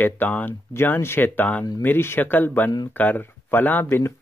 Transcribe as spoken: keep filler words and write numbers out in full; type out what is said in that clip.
शैतान, जान शैतान, मेरी शक्ल बन कर फलां बिन।